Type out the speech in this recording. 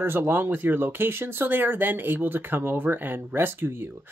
Along with your location, so they are then able to come over and rescue you.